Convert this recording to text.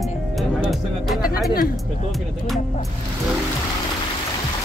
Tengah-tengah. Betul kena tengah.